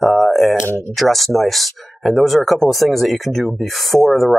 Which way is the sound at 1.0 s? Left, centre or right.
Centre.